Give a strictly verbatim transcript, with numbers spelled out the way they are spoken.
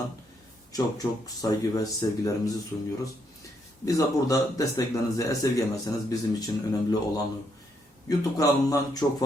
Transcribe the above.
Çok çok saygı ve sevgilerimizi sunuyoruz. Bize burada desteklerinizi esirgemezseniz bizim için önemli olan o. YouTube kanalımdan çok fazla.